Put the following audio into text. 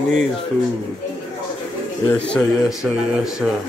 Chinese food. Yes, sir, yes, sir, yes, sir.